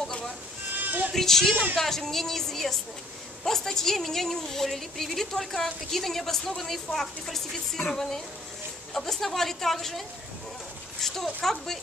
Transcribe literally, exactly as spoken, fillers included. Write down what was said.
Договор. По причинам даже мне неизвестны. По статье меня не уволили, привели только какие-то необоснованные факты, фальсифицированные. Обосновали также, что как бы.